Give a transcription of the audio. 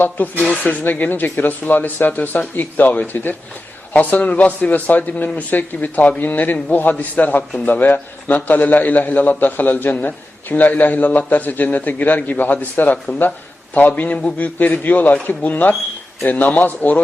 Tuflihu sözüne gelince ki Resulullah Aleyhisselatü Vesselam ilk davetidir. Hasan-ül Basri ve Said İbn-i Müseyyib gibi tabiinlerin bu hadisler hakkında veya men kâle la ilahe illallah dakhalel cennet, kim la ilahe illallah derse cennete girer gibi hadisler hakkında tabiinin bu büyükleri diyorlar ki bunlar namaz, oruç.